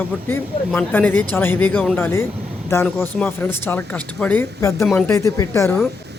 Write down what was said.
కాబట్టి మంట అనేది చాలా హెవీగా ఉండాలి. దానికోసం మా ఫ్రెండ్స్ చాలా కష్టపడి పెద్ద మంట అయితే పెట్టారు.